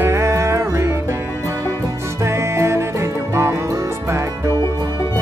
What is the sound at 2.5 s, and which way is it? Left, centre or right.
Music, right.